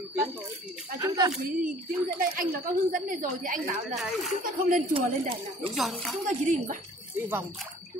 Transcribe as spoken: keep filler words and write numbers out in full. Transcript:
Và, và chúng tôi chỉ hướng dẫn đây, anh là có hướng dẫn đây rồi thì anh bảo là chúng tôi không lên chùa lên đền nào. Đúng rồi, đúng rồi. Chúng tôi chỉ đi vòng. Đi vòng.